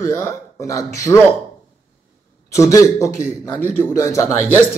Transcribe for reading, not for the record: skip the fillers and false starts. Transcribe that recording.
Una draw today. Okay, na new day we don enter now. Yesterday.